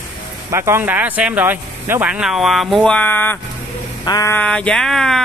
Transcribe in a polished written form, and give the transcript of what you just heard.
Bà con đã xem rồi, nếu bạn nào mua giá.